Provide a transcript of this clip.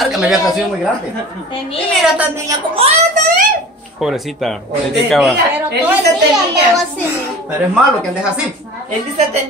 Que me había crecido muy grande. Y mira esta niña cómo anda, ¿eh? Pobrecita, es que acaba. Pero todo el día andaba así, mira. Pero es malo que andes así. Él dice.